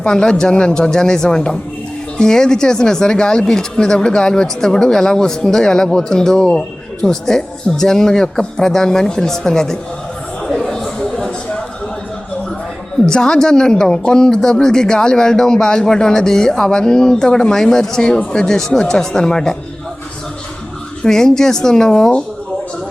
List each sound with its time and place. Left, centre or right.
0.1 s speech: centre
10.4 s a sound: centre
13.1 s speech: centre
21.0 s speech: centre